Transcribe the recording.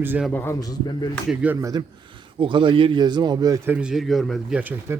Temizliğine bakar mısınız? Ben böyle bir şey görmedim. O kadar yer gezdim ama böyle temiz yer görmedim gerçekten.